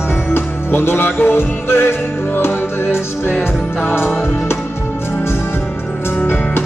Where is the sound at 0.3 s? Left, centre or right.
Left.